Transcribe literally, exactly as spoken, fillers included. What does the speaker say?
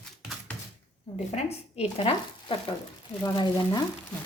ನೋಡಿ ಫ್ರೆಂಡ್ಸ್, ಈ ಥರ ತಟ್ಟೋದು. ಇವಾಗ ಇದನ್ನು.